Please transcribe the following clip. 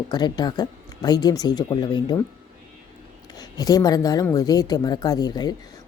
கரெக்டாக வைத்தியம் செய்து கொள்ள வேண்டும். எதை மறந்தாலும் உங்கள் இதயத்தை மறக்காதீர்கள்.